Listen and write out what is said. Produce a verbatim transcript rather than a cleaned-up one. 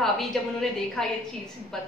भाभी जब उन्होंने देखा ये चीज़।